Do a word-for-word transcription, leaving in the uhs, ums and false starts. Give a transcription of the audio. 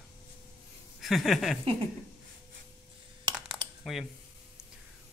Muy bien.